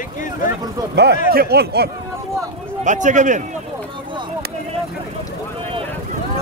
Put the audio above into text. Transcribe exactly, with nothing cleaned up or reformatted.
Ba, ke ol, ol. Bachchaga ber.